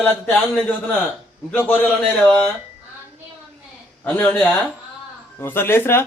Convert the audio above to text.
లేకపోతే తేను నేను చెబుతున్నా. ఇంట్లో కూరగాయలు ఉన్నాయా లేవా? అన్నీ ఉన్నాయా? ఒకసారి లేసిరా.